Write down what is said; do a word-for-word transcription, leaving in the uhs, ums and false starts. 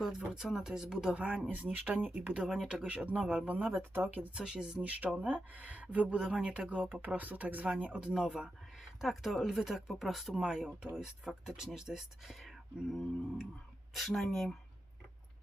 Odwrócone to jest budowanie, zniszczenie i budowanie czegoś od nowa, albo nawet to, kiedy coś jest zniszczone, wybudowanie tego po prostu tak zwanie od nowa. Tak, to lwy tak po prostu mają. To jest faktycznie, że to jest mm, przynajmniej.